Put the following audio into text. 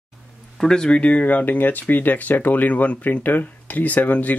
Today's video regarding HP DeskJet all-in-one printer 3700.